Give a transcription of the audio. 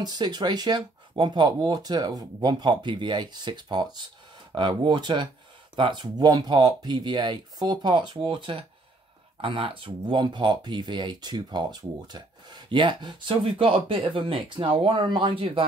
1 to 6 ratio, 1 part water, 1 part PVA, 6 parts water. That's 1 part PVA, 4 parts water, and that's 1 part PVA, 2 parts water. Yeah, so we've got a bit of a mix. Now, I want to remind you that